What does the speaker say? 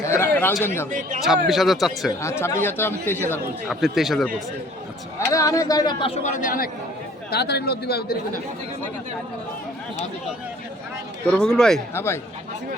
রাউজান যাবে। 26,000 চাচ্ছে। হ্যাঁ, 26,000, আমি 23,000 বলছি। আপনি 23,000 বলছেন। আচ্ছা। আরে অনেক গাড়িটা 500 বাড়া দিয়ে অনেক তাড়াতাড়ি লোড দিবে, দেরি করে না। তো রফিকুল ভাই। হ্যাঁ ভাই।